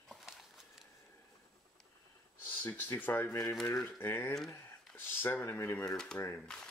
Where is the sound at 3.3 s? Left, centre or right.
Left.